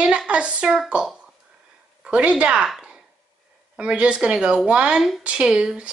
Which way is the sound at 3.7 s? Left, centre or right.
Right.